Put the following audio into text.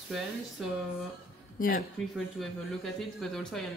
Strange, so I prefer to have a look at it, but also I